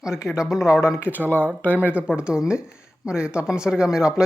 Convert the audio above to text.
వారికి డబ్బులు రావడానికి చాలా టైం అయితే పడుతుంది. మరి తప్పనిసరిగా మీరు అప్లై.